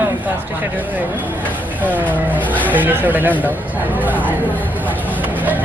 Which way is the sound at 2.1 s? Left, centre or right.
Right.